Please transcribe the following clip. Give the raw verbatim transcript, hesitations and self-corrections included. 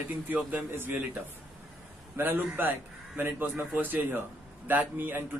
Selecting few of them is really tough. When I look back, when it was my first year here, that me and today.